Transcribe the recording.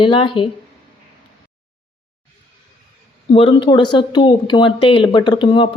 आहे. वरून थोडंसं तूप किंवा तेल, बटर तुम्ही वापरू.